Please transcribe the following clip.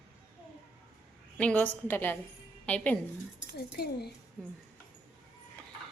నేను కోసుకుంటా, అది అయిపోయింది. అయిపోయింది.